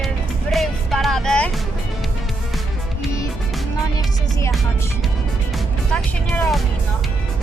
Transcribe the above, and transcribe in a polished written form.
Wrył w paradę i no nie chce zjechać. Tak się nie robi, no.